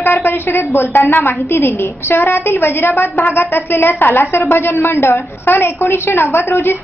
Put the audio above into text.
पत्रकार परिषदेत बोलताना माहिती दिली. शहरातील वजिराबाद भागात असलेल्या सालासर भजन मंडळ सन 1990 रोजी.